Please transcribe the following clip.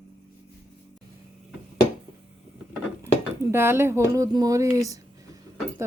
ডালে হলুদ, মরিচ।